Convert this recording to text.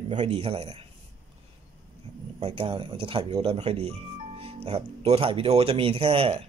ไม่ค่อยดีเท่าไหร่นะ Y9 เนี่ยมันจะถ่ายวิดีโอได้ไม่ค่อยดี นะครับ ตัวถ่ายวิดีโอจะมีแค่